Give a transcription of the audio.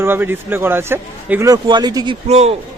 ভাবে ডিসপ্লে করা আছে। এগুলোর কোয়ালিটি কি পুরো?